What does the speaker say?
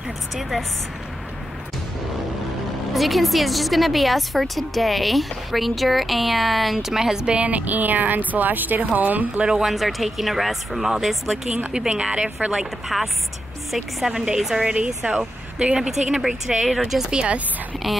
Let's do this. As you can see, it's just gonna be us for today. Ranger and my husband and Salash stayed home. Little ones are taking a rest from all this looking. We've been at it for like the past 6-7 days already, so they're gonna be taking a break today. It'll just be us.